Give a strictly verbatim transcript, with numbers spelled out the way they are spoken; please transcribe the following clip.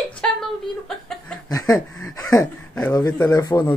Ce-am vino. Ai lovit telefonul.